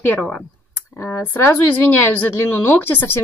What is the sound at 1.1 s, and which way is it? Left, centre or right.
Speech, left.